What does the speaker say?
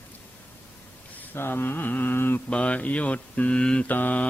Sampayuttānaṃ